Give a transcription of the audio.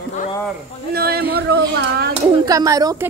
No hemos robado. Un camarón que